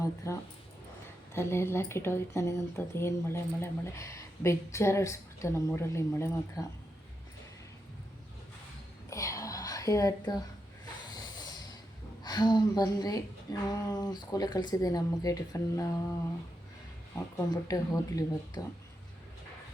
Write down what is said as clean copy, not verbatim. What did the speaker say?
ಮಾತ್ರ ತಲೆ ಎಲ್ಲ ಕೆಟ್ಟೋಗಿತ್ತು ನನಗಂತದ್ದು. ಏನು ಮಳೆ ಮಳೆ ಮಳೆ, ಬೇಜಾರಿಸ್ಬಿಡ್ತು ನಮ್ಮೂರಲ್ಲಿ ಮಳೆ ಮಾತ್ರ. ಇವತ್ತು ಬಂದ್ವಿ, ಸ್ಕೂಲಿಗೆ ಕಳಿಸಿದ್ದೆ ನಮಗೆ. ಟಿಫನ್ ಮಾಡ್ಕೊಂಡ್ಬಿಟ್ಟು ಹೋದ್ಲು ಇವತ್ತು.